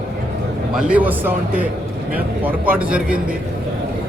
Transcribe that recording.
మళ్ళీ వస్తూ ఉంటే మేము పొరపాటు జరిగింది.